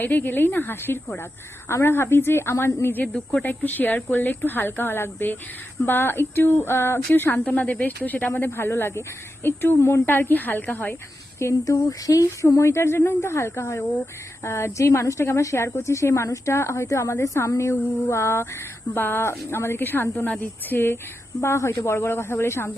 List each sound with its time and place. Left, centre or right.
0.0 s a woman's voice: left
3.1 s speech: centre
3.4 s speech: left
11.6 s a woman's voice: left
18.9 s speech: left
21.4 s a woman's voice: left